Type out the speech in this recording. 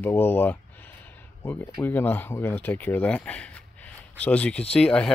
But we're gonna take care of that. So as you can see, I